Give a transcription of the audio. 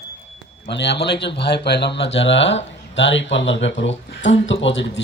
মানে এমন একজন ভাই পাইলাম না যারা দাঁড়িপাল্লার ব্যাপারে অত্যন্ত পজিটিভ।